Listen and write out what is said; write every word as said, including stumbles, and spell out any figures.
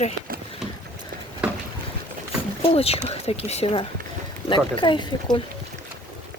В футболочках такі всі на, на Как это? Кайфіку.